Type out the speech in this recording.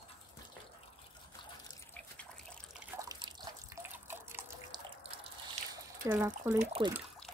De la cola y cuello.